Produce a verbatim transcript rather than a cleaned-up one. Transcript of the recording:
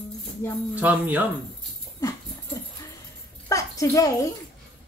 Yum. Tom Yum. But today,